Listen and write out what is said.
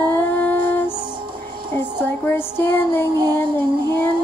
It's like we're standing hand in hand.